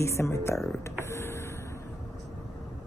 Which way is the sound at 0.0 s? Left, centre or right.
Left.